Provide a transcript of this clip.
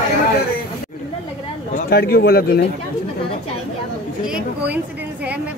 Start क्यों बोला तूने? क्या कुछ बताना चाहेंगे आप? ये कोइंसिडेंस है, मैं।